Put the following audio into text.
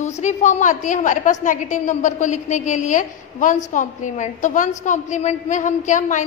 दूसरी फॉर्म आती है हमारे पास नेगेटिव नंबर को लिखने के लिए वंस कॉम्प्लीमेंट। तो वंस कॉम्प्लीमेंट में हम क्या